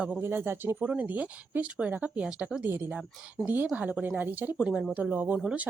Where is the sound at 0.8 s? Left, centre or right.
Centre.